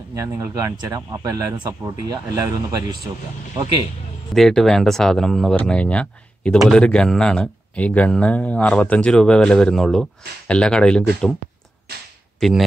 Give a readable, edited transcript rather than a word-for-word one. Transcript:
ഞാൻ നിങ്ങൾക്ക് കാണിച്ചു തരാം. അപ്പോൾ എല്ലാവരും സപ്പോർട്ട് ചെയ്യുക, എല്ലാവരും ഒന്ന് പരീക്ഷിച്ച് നോക്കുക. ഓക്കെ, ആദ്യമായിട്ട് വേണ്ട സാധനം എന്ന് പറഞ്ഞു കഴിഞ്ഞാൽ ഇതുപോലൊരു ഗണ്ണാണ്. ഈ ഗണ്ണ് 65 രൂപ വില വരുന്നുള്ളൂ, എല്ലാ കടയിലും കിട്ടും. പിന്നെ